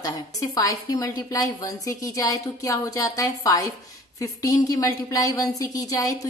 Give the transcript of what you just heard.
है। जैसे 5 की मल्टीप्लाई 1 से की जाए तो क्या हो जाता है 5, 15 की मल्टीप्लाई 1 से की जाए तो।